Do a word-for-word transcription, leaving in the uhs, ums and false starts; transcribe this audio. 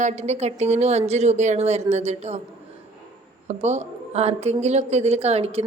ആർട്ടിന്റെ കട്ടിങ്ങിനും അഞ്ച് രൂപയാണ് വരുന്നത് കേട്ടോ. അപ്പോൾ ആർക്കെങ്കിലുമൊക്കെ ഇതിൽ കാണിക്കുന്ന.